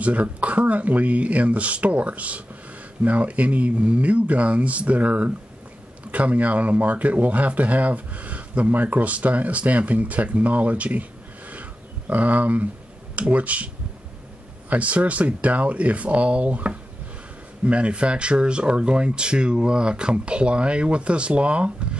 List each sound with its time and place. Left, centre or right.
0.0 s speech: right
14.7 s speech: right